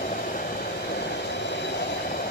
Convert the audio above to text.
(no speech)